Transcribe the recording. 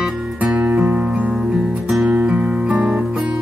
(no speech)